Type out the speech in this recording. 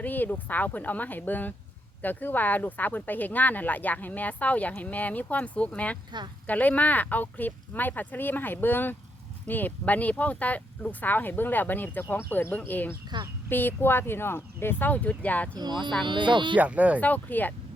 รีลูกสาวเพิ่นเอามาให้เบิงก็คือว่าลูกสาวเพิ่นไปเฮ็ดงานนั่นล่ะอยากให้แม่เศร้าอยากให้แม่มีความสุขแม่ ค่ะ ก็เลยมาเอาคลิปไม้พัชรีมาให้เบิงนี่บัดนี้พ่อแต่ลูกสาวให้เบิงแล้วบัดนี้เจ้าของเปิดเบิงเอง ค่ะ ปีกว่าพี่น้องได้เศร้าหยุดยาที่หมอสั่งเลย เศร้าเครียดเลย เศร้าเครียด